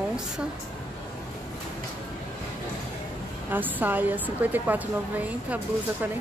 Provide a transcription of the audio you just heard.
Onça. A saia R$ 54,90, a blusa